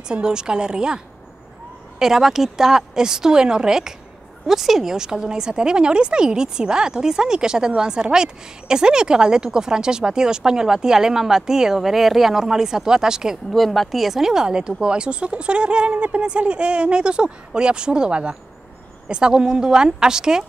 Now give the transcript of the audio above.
Du Euskal Herria. Erabakita ez duen horrek utzi dio euskalduna izateari, baina hori ez da iritzi bat, hori ez da nik esaten dudan zerbait. Ez genioke galdetuko frantses bati edo espainol bati, aleman bati edo bere herria normalizatua eta aske duen bati, ez genioke galdetuko, aizu, zuk zure herriaren independentzia nahi duzu? Hori absurdo bat da. Ez dago munduan aske.